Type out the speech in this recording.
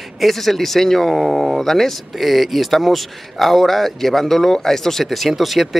Ese es el diseño danés y estamos ahora llevándolo a estos 707.